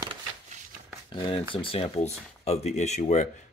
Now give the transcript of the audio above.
And some samples of the issue where.